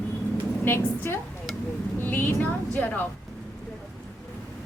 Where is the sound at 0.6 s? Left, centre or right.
Left.